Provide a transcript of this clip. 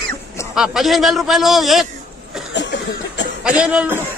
15,000 రూపాయలు. 15,000.